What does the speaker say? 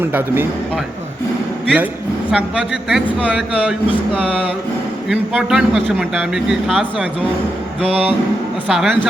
म्हणटा तुमी? हय, तीच सांगपाची तेच एक यूज इम्पॉर्टंट कशें म्हणटा आमी की खास हाजो जो सारांश.